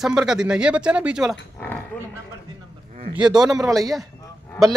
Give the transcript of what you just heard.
दिसंबर का दिन है। ये बच्चा ना बीच वाला, ये 2 नंबर वाला ही है। बल्ले।